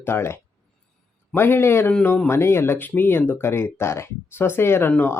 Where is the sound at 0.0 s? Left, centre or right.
Left.